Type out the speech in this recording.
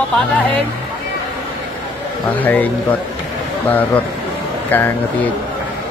បាទហេងគាត់បាទរត់កាងរាជ។